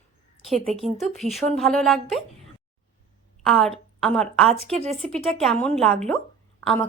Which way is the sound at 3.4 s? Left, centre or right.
Centre.